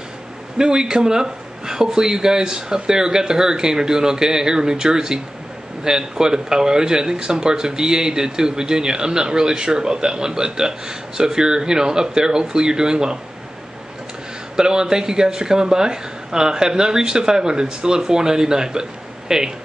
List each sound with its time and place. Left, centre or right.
0.6 s speech: centre
14.6 s speech: centre